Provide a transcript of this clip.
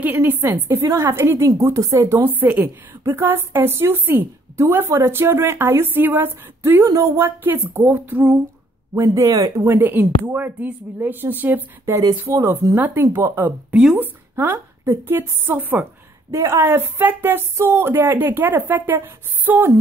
Any sense. If you don't have anything good to say, don't say it. Because as you see, do it for the children. Are you serious? Do you know what kids go through when they endure these relationships that is full of nothing but abuse? Huh? The kids suffer. They are affected so they get affected so.